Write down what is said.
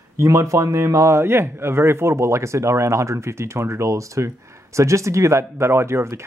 You might find them, yeah, very affordable. Like I said, around $150, $200 too. So just to give you that idea of the